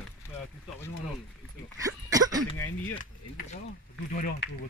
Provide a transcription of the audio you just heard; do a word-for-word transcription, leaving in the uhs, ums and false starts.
Apa, Kristok apa semua tu. Dengan Andy ke? Andy dah. Tu tu ada tu.